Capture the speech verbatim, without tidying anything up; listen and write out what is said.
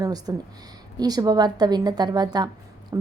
వస్తుంది. ఈ శుభవార్త విన్న తర్వాత.